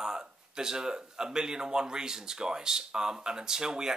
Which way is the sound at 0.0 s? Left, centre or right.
Centre.